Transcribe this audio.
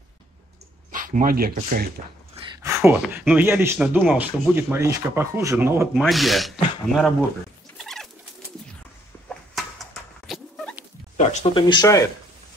Магия какая-то. Вот. Ну, я лично думал, что будет маленечко похуже, но вот магия, она работает. Так, что-то мешает.